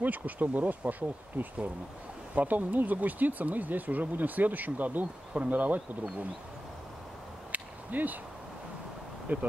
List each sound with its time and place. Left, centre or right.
0.0 s speech: right
7.5 s a sound: right
9.3 s speech: right